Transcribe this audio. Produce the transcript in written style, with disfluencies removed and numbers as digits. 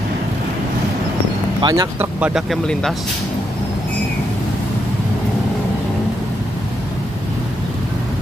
Banyak truk badak yang melintas.